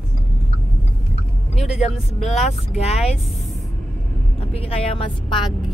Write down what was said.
Ini udah jam 11 guys. Tapi kayak masih pagi.